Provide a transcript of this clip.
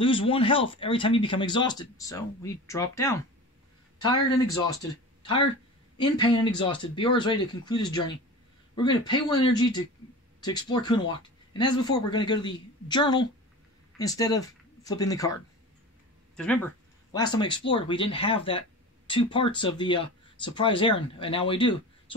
Lose 1 health every time you become exhausted. So we drop down. Tired and exhausted. Tired, in pain and exhausted, Biorr is ready to conclude his journey. We're going to pay 1 energy to explore Kunawak. And as before, we're going to go to the journal instead of flipping the card. Because remember, last time we explored, we didn't have that 2 parts of the surprise errand, and now we do. So